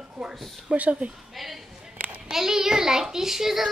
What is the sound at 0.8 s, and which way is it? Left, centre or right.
Speech, right.